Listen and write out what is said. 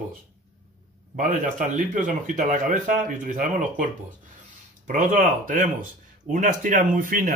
Vale, ya están limpios, hemos quitado la cabeza y utilizaremos los cuerpos. Por otro lado, tenemos unas tiras muy finas.